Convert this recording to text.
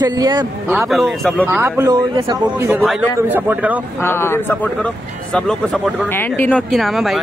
चलिए आप लोगों के सपोर्ट की जरूरत है। भाई लोग को भी सपोर्ट करो, और मुझे भी सपोर्ट करो, सब लोग को सपोर्ट करो। एंटीनॉक की नाम है भाई।